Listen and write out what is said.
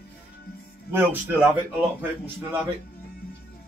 We all still have it. A lot of people still have it.